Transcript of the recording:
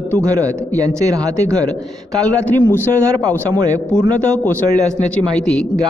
दत्तू घरत यांचे राहते घर काल रात्री मुसळधार पावसामुळे पूर्णतः कोसळले असल्याची माहिती.